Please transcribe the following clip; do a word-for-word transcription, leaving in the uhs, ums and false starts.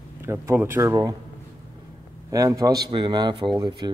Got to pull the turbo and possibly the manifold if you.